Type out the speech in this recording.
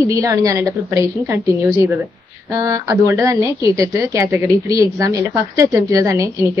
രീതിയിലാണ് ഞാൻ എന്റെ പ്രിപ്പറേഷൻ കണ്ടിന്യൂ ചെയ്തത്. അതുകൊണ്ട് തന്നെ KTET category 3 exam എന്റെ ഫസ്റ്റ് അറ്റംപ്റ്റിൽ തന്നെ എനിക്ക്